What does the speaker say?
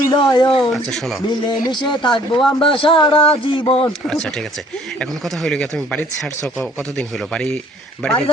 নয়ন। আচ্ছা, শোনো। মিলে মিশে থাকবো আমরা সারা জীবন। আচ্ছা ঠিক আছে, এখন কথা হইলো গিয়ে তুমি বাড়ি ছাড়ছো কতদিন হইলো বাড়ি? বাড়ি।